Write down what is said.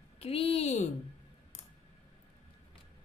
Queen.